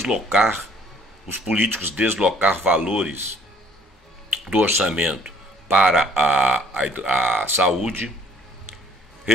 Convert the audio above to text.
Os políticos deslocar valores do orçamento para a saúde.